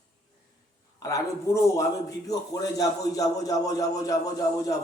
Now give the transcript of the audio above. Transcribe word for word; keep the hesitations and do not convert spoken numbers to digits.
আর আমি বুড়ো, আমি ভিডিও করে যাবোই, যাবো যাবো যাবো যাবো যাবো যাবো।